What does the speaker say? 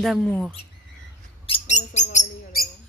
D'amour.